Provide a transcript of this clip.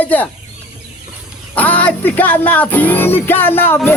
যে আজ কানা দিন কানা।